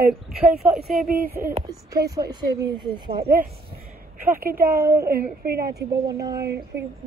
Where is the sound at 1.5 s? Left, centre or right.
Centre.